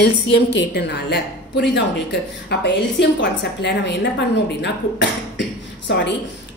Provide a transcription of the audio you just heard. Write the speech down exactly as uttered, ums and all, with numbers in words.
LCM கேட்டனால. புரியுதா உங்களுக்கு? அப்போ எல்சிஎம் கான்செப்டில் நம்ம என்ன பண்ணணும் அப்படின்னா, சாரி.